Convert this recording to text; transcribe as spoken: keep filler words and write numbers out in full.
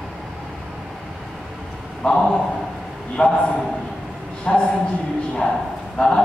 まもなくにばん線に北千住行きがなな。